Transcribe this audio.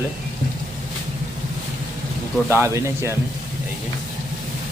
দুটো ডাব এনেছি আমি, এই যে।